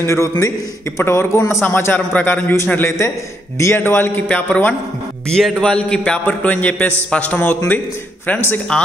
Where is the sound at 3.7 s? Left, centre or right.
Left.